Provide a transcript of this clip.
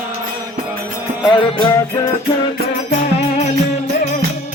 আর Braj জন।